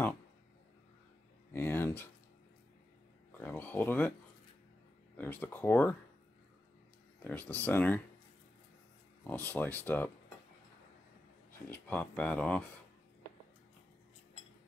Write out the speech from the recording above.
Out and grab a hold of it. There's the core. There's the center, all sliced up. So you just pop that off.